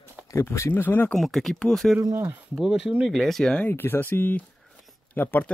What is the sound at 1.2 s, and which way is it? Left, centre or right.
Speech, centre.